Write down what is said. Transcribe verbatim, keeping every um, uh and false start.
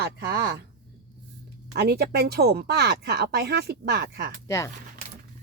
าทค่ะ อันนี้จะเป็นโฉมปาดค่ะ เอาไปห้าสิบบาทค่ะ จ้ะ